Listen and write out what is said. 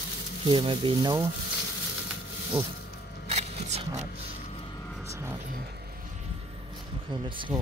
Here maybe no. Oh, it's hard. It's hard here. Okay, let's go.